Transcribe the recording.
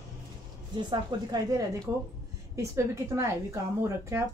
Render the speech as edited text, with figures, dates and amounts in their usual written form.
जैसा आपको दिखाई दे रहा है, देखो इस पे भी कितना हैवी काम हो रखा है।